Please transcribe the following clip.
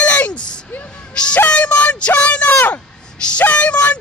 Killings! Shame on China! Shame on